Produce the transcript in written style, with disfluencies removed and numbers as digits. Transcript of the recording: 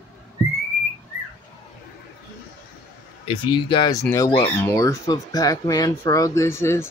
If you guys know what morph of Pac-Man frog this is,